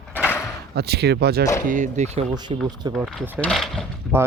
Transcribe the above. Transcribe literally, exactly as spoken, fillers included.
আজকের বাজারটি দেখে অবশ্যই বুঝতে পারতেছেন।